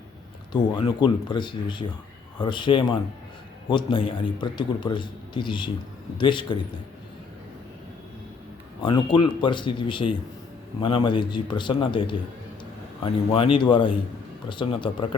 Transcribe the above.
तो अनुकूल परिस्थितीविषयी हर्षयमान होत नाही आणि प्रतिकूल परिस्थितीशी द्वेष करीत नाही. अनुकूल परिस्थितीविषयी मनामध्ये जी प्रसन्नता येते आणि वाणीद्वाराही प्रसन्नता प्रकट.